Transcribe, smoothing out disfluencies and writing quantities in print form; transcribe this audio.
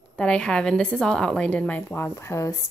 that I have, and this is all outlined in my blog post.